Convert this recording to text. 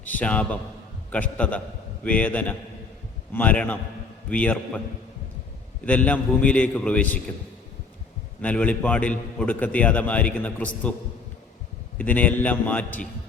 ശാപം, കഷ്ടത, വേദന, മരണം, വിയർപ്പ്, ഇതെല്ലാം ഭൂമിയിലേക്ക് പ്രവേശിക്കുന്നു. എന്നാൽ വെളിപ്പാടിൽ ഒടുക്കത്തെ ആദമായിരിക്കുന്ന ക്രിസ്തു ഇതിനെയെല്ലാം മാറ്റി.